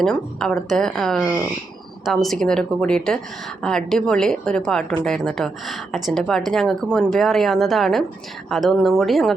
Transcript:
അവിടുത്തെ താമസിക്കുന്നവരൊക്കെ കൂടിയിട്ട് അടിപൊളി ഒരു പാട്ടുണ്ടായിരുന്നു കേട്ടോ. അച്ഛന്റെ പാട്ട് ഞങ്ങൾക്ക് മുൻപേ അറിയാവുന്നതാണ്. അതൊന്നും കൂടി ഞങ്ങൾക്ക്.